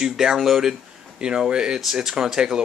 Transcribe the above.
You've downloaded, you know, it's going to take a little.